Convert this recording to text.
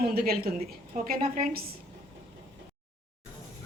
ముందుకెళ్తుంది. ఓకేనా ఫ్రెండ్స్?